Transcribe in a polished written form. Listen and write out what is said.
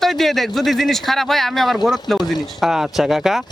দিয়ে দেখ, যদি জিনিস খারাপ হয় আমি আবার গরত নেবো জিনিস। আচ্ছা কাকা।